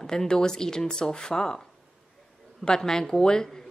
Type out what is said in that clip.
than those eaten so far. But my goal